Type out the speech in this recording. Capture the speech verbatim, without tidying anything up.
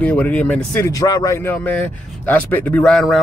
What it is, man. The city dry right now, man. I expect to be riding around.